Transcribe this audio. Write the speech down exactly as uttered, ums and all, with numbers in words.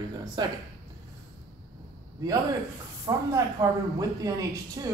In a second. The other, from that carbon with the N H two,